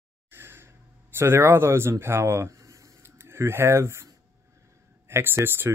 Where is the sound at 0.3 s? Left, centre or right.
Right.